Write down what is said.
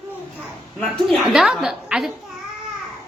না, তুমি আগে খাও। দাও দাও, আচ্ছা।